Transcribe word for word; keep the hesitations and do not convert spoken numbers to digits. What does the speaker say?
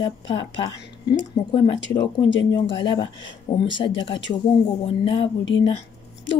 Paapa hmm? Mu kwematira okungi ennyo ng'alaba omusajja kati obwongo bwonna bulina.